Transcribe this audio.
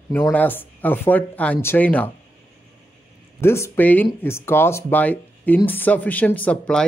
known as effort angina. This pain is caused by insufficient supply